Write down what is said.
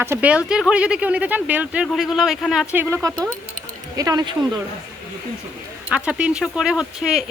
আচ্ছা, বেল্টের ঘড়ি যদি কেউ নিতে চান, বেল্টের ঘড়িগুলো এখানে আছে। এগুলো কত? এটা অনেক সুন্দর। আচ্ছা, 300 করে হচ্ছে।